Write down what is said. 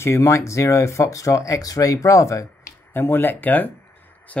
Mike 0 Foxtrot X-ray Bravo. Then we'll let go. So